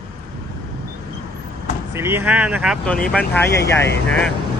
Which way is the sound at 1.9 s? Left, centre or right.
Centre.